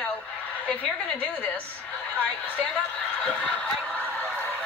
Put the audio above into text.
If you're going to do this, all right, stand up. Okay.